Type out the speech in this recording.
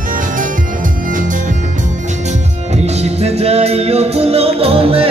নিশীথে যাইও ফুল বনে।